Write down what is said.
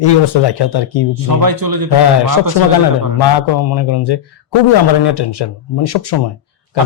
এই অবস্থা রাখা তার কি। সবাই চলে যেতে হ্যাঁ, সবসময় কান্না। মা মনে করেন যে খুবই আমার নিয়ে টেনশন, মানে সবসময়।